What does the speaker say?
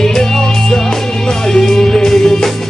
Knelt on my knees.